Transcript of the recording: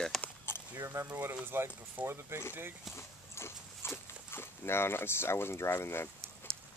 Do you remember what it was like before the big dig? No, I wasn't driving then.